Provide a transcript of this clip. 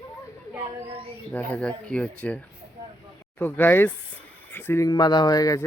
দেখা যাক কি হচ্ছে। তো গাইস, সিলিং বাঁধা হয়ে গেছে।